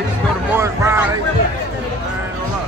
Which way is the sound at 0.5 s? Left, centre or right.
Centre.